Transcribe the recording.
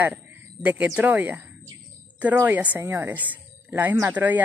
De que Troya, Troya, señores, la misma Troya.